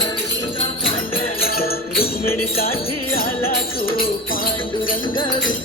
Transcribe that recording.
रुक्मिणीसाठी आला तू पांडुरंग.